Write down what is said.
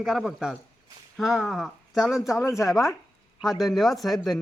करा फक्त आज. हां हां हां चालन चालन साहेब. हा हा, धन्यवाद साहेब, धन्यवाद.